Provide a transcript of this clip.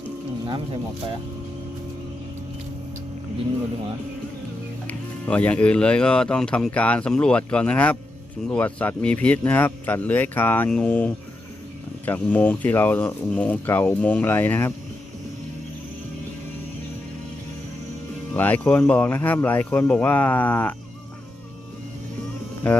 น้ำใส่หมวกไปอะ ดินบนหัว ก็อย่างอื่นเลยก็ต้องทำการสำรวจก่อนนะครับสำรวจสัตว์มีพิษนะครับ สัตว์เลื้อยคลานงู จากอุโมงค์ที่เราอุโมงค์เก่าอุโมงค์อะไรนะครับ หลายคนบอกนะครับ หลายคนบอกว่า